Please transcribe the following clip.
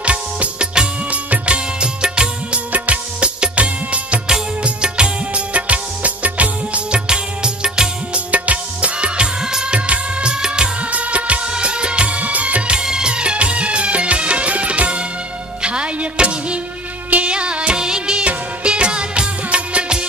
था यकीन के आएंगे ये रात कभी।